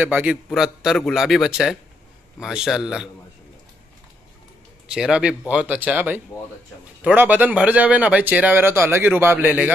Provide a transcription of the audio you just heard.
बाकी पूरा तर गुलाबी बच्चा है माशाअल्लाह। चेहरा भी बहुत अच्छा है भाई, बहुत अच्छा। थोड़ा बदन भर जावे ना भाई, चेहरा वेरा तो अलग ही रुबाब ले लेगा।